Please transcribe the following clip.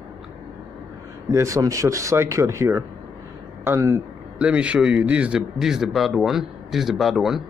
There's some short circuit here, and let me show you. This is the bad one. This is the bad one.